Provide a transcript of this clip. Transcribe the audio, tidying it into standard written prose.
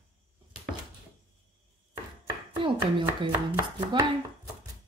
Мелко-мелко его настругаем.